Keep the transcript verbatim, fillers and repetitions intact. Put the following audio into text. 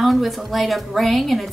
With a light up ring, and it's